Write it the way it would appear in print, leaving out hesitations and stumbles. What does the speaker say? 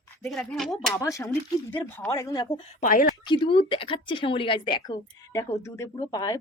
দেখে রাখবে। হ্যাঁ, ও বাবা, শ্যামলির কি দুধের ভার, একদম দেখো পায়ে কি দুধ দেখাচ্ছে শ্যামলি গাছ, দেখো দেখো দুধে পুরো পায়ে।